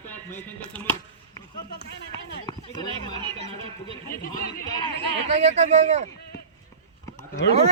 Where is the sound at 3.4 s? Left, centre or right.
Left.